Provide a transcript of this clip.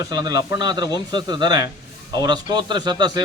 ಅಂದರೆ ಅಪ್ಪಣ್ಣಾಥರ ವಂಶಸ್ಥರಿದ್ದಾರೆ. ಅವರ ಅಷ್ಟೋತ್ತರ ಶತ ಸೇವೆ.